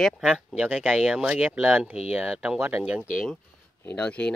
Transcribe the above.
Ghép ha, do cái cây mới ghép lên thì trong quá trình vận chuyển thì đôi khi.